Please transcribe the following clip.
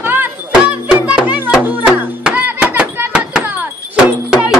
Să vezi dacă ai mătura! Să vezi dacă ai mătura! Și te